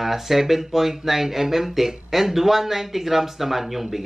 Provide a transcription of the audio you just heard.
7.9 mm thick and 190 grams naman yung bigat.